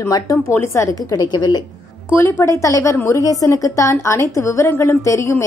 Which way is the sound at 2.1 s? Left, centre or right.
Left.